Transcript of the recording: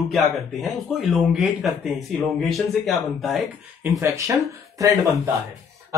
क्या करते हैं, उसको इलोंगेट करते हैं। इस इलोंगेशन से क्या बनता है, एक इन्फेक्शन थ्रेड बनता है।